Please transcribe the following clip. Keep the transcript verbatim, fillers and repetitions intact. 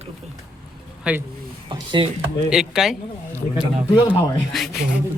हाय. पाचशे एक काय? तुझाच भाव आहे.